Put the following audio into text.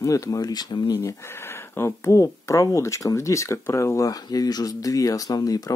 Ну, это мое личное мнение. По проводочкам здесь, как правило, я вижу две основные проводочки.